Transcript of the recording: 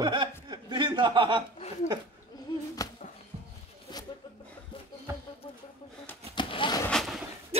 Dina.